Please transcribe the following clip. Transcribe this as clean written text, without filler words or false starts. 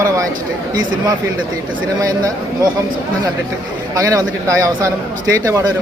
വാങ്ങിച്ചിട്ട് ഈ cinema ഫീൽഡിലെത്തിയിട്ട് cinema എന്ന മോഹം സ്വപ്നം കണ്ടിട്ട് അങ്ങനെ വന്നിട്ടുണ്ടായ അവസാനം സ്റ്റേറ്റ് അവാർഡ് വരെ.